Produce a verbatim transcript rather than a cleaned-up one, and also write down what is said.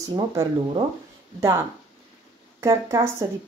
Per loro, da carcassa di.